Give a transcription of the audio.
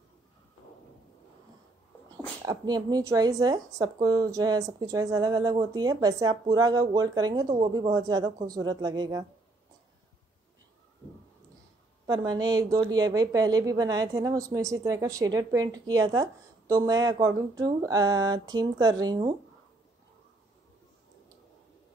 अपनी अपनी चॉइस है, सबको जो है सबकी चॉइस अलग अलग होती है। वैसे आप पूरा अगर गोल्ड करेंगे तो वो भी बहुत ज़्यादा खूबसूरत लगेगा। पर मैंने एक दो DIY पहले भी बनाए थे ना, उसमें इसी तरह का शेडेड पेंट किया था, तो मैं according to theme कर रही हूँ।